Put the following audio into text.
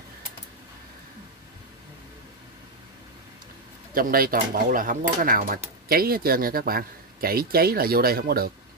Trong đây toàn bộ là không có cái nào mà cháy hết trơn nha các bạn. Chảy cháy là vô đây không có được.